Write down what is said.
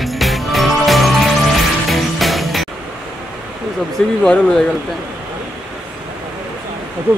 तो सबसे भी वायरल हो जाएगा लगता है। तो।